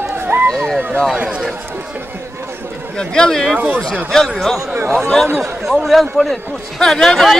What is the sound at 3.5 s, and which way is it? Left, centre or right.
Speech, centre.